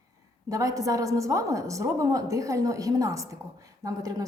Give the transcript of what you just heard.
Давайте зараз ми з вами зробимо дихальну гімнастику. Нам потрібно